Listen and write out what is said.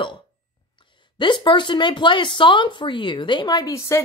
This person may play a song for you. They might be sitting